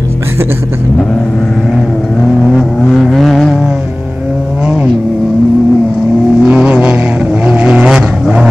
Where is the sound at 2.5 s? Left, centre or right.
Centre.